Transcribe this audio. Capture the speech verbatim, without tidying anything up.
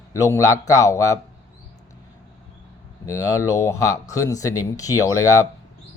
ลงรักเก่าครับ เนื้อโลหะขึ้นสนิมเขียวเลยครับ